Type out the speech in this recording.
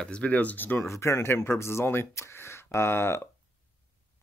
These videos are just doing it for pure entertainment purposes only.